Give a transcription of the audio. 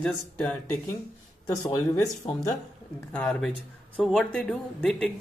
Just taking the solid waste from the garbage. So what they do, they take